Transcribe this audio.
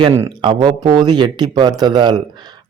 அவ்வப்போது எட்டி பார்த்ததால்.